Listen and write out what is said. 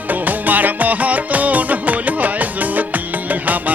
তোমার মহতন হল হয় যদি।